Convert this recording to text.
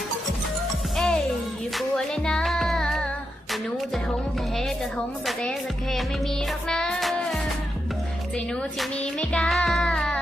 เอ้ยอย่ากลัวเลยนะ ว่าหนูจะทงจะเฮจะทงจะเตจะเคไม่มีหรอกนะ ใจหนูที่มีไม่กล้า